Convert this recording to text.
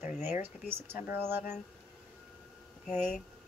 or theirs could be September 11th. Okay?